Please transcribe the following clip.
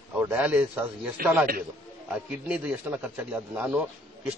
ಅವ್ರ ಡಯಾಲಿಸಿಸ್ ಎಷ್ಟನ ಆಗಲಿ, ಅದು ಆ ಕಿಡ್ನಿದು ಎಷ್ಟನ ಖರ್ಚಾಗಲಿ, ಅದು ನಾನು.